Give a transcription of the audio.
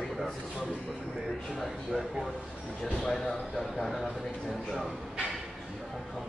This is from the immigration at the airport. You just find out that Ghana have an exemption. You can come.